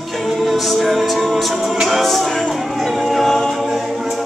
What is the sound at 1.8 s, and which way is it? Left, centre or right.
A capella, centre.